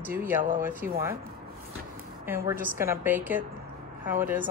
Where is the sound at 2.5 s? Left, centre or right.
Centre.